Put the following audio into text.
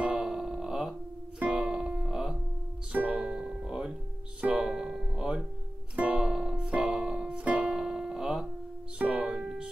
Fa, fa, sol, sol, fa, fa, fa, sol.